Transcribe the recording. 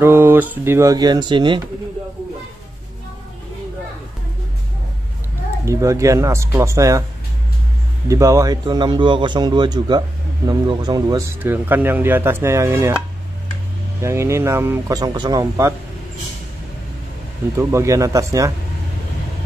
Terus di bagian sini, di bagian as close-nya ya, di bawah itu 6202 juga, 6202, sedangkan yang di atasnya yang ini ya, yang ini 6004 untuk bagian atasnya.